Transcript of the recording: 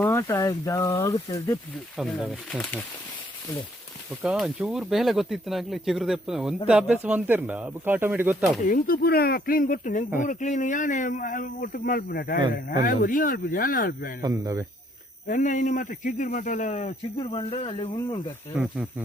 ಮಾತ ಜಾಗ್ರತೆ ದೆಪ್ಪುದು. ಅಂದವೆ. ಬೊಕ್ಕ ಒಂಚೂರು ಬೇಲೆ ಗೊತ್ತಿತ್ತು ನಾಗ್ಲೆ ಚಿಗುರು ದೆಪ್ಪ ಒಂತ ಅಭ್ಯಾಸ ಮಂತಿರ್ನ ಬೊಕ್ಕ ಆಟೋಮೆಟಿಕ್ ಗೊತ್ತಾಗ. ಎಂಕು ಪೂರ ಕ್ಲೀನ್ ಗೊತ್ತು, ಎಂಕ್ ಪೂರ ಕ್ಲೀನ್ ಯಾನೆ ಒಟ್ಟಿಗೆ ಮಲ್ಪುನ ಒರಿಯ ಮಲ್ಪು ಯಾನೆ ಮಲ್ಪು. ಅಂದವೆ. ಎಣ್ಣೆ ಇನ್ನು ಮತ್ತೆ ಚಿಗುರು ಮತ್ತೆಲ್ಲ ಚಿಗುರು ಬಂದು ಅಲ್ಲಿ ಉಂಡುಂಟತ್ತೆ. ಹ್ಮ್ ಹ್ಮ್.